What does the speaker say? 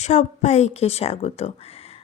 সবাইকে স্বাগত।